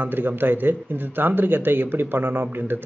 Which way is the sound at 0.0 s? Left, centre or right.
Right.